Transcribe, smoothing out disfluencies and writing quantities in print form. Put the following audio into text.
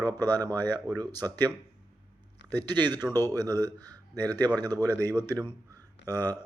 പരമപ്രധാനമായ ഒരു സത്യം. തെറ്റ് ചെയ്തിട്ടുണ്ടോ എന്നത് നേരത്തെ പറഞ്ഞതുപോലെ ദൈവത്തിനും.